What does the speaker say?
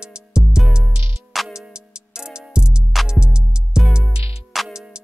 (no speech)